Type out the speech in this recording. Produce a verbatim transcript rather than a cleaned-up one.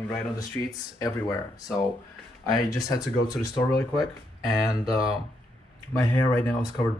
Right on the streets everywhere. So I just had to go to the store really quick, and uh, my hair right now is covered.